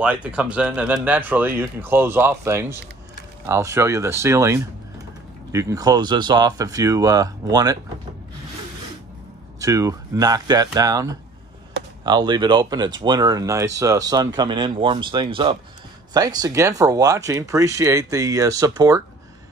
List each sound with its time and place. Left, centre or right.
0.0 s speech: centre
9.6 s speech: centre